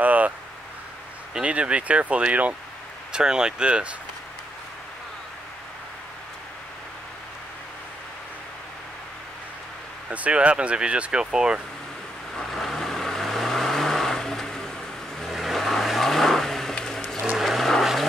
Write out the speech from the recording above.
You need to be careful that you don't turn like this. And see what happens if you just go forward.